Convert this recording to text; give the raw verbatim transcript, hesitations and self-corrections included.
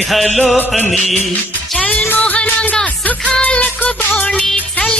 Hello అని. చల్ మోహనంగా సుఖాలకు బోణి చలి.